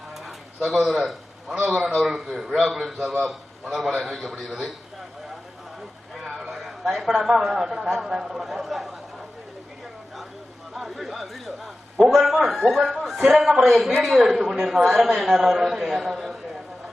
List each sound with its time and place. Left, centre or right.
0.7 s a man's voice: centre
1.5 s a man's voice: right
1.9 s a man's voice: centre
6.5 s a man's voice: centre
10.8 s a sound: centre
12.5 s a man's voice: centre